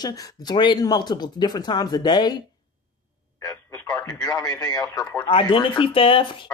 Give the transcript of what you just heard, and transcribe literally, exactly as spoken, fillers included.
Threatened multiple different times a day. Yes, Miz Clark, if you don't have anything else to report, identity theft.